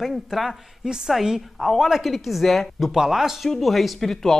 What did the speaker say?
Para entrar e sair a hora que ele quiser do palácio do rei espiritual.